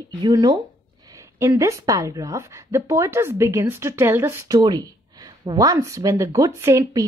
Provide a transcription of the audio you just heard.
You know? In this paragraph, the poetess begins to tell the story. Once when the good Saint